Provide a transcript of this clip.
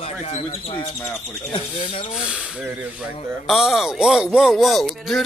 Rachel, would you please smile for the camera? Is there another one? There it is right there. Oh, whoa, whoa, whoa. Dude.